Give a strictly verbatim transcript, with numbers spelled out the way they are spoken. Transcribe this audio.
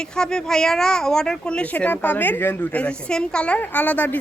খাবে ভাইয়ারা অর্ডার করলে সেটা পাবেন। সেম কালার, আলাদা।